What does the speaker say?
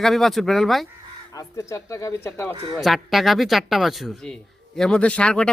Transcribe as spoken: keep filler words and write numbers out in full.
গাভী বাছুর বেলাল ভাই? আজকে চারটা গাবি চারটা বাছুর ভাই। চারটা গাভী চারটা বাছুর। জি। এর মধ্যে সার কয়টা?